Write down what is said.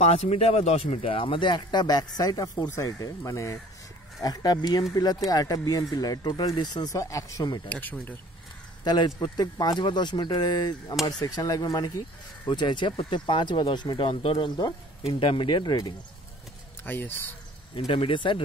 5 metre বা 10 metre, আমাদের একটা ব্যাক সাইড আর ফোর সাইডে, মানে একটা বিএম পিলাতে আর একটা BM pillar total distance হয় 100 মিটার। 100 মিটার। তাহলে প্রত্যেক 5 বা 10 মিটারে আমার সেকশন লাগবে, মানে কি ও চাইছে প্রত্যেক 5 বা 10 মিটার অন্তর অন্তর intermediate reading, is intermediate side.